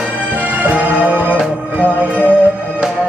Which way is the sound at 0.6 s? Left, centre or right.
Right.